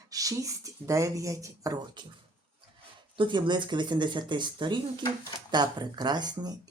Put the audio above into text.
6-9 років. Тут є близько 80 сторінків та прекрасні.